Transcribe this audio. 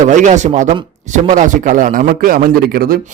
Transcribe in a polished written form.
வைகாசி மாதம் சிம்மராசிக்கால நமக்கு அமைந்திருக்கிறது.